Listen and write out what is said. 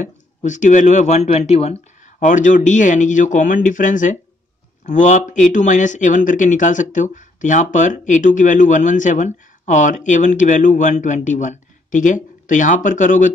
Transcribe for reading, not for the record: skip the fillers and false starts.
उसकी वैल्यू है 121, और जो d है यानी कि जो कॉमन डिफरेंस है वो आप a2 minus a1 करके निकाल सकते हो। तो यहाँ पर a2 की वैल्यू 117 और a1 की वैल्यू 121, ठीक है। तो यहाँ पर करोगे।